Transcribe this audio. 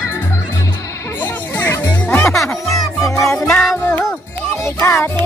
बदनाम हूँ।